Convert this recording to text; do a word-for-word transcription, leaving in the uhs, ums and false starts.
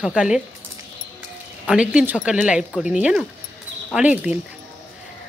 সকালে অনেক দিন সকালে লাইভ করিনি জানো, অনেক দিন।